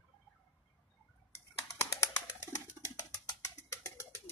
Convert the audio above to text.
(no speech)